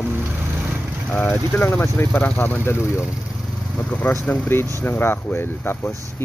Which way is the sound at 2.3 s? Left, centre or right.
Left.